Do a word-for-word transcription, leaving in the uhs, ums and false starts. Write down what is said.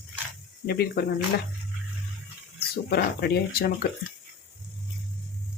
எப்படி இருக்கு பாருங்க, நல்லா சூப்பராக ரெடி ஆயிடுச்சு நமக்கு.